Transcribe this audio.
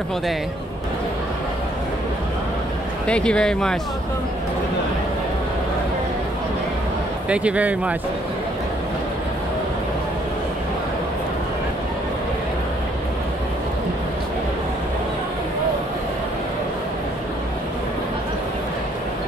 Wonderful day. Thank you very much. Thank you very much.